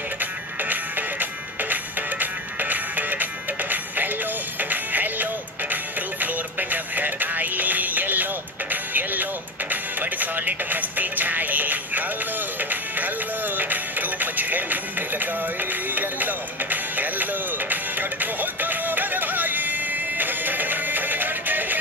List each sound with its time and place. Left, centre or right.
0.2 s music: right